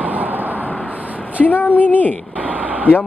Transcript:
ちなみに、ヤ